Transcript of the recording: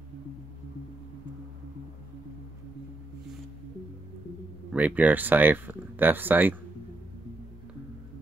Rapier Scythe Death Scythe.